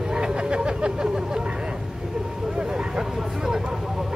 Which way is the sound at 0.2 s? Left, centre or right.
Right.